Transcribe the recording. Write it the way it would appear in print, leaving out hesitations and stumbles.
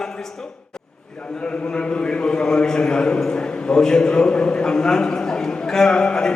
అందిస్తూ. ఇది అందరూ అనుకున్నట్టు వీడుకోలు సమావేశం కాదు. భవిష్యత్తులో అన్న ఇంకా అది.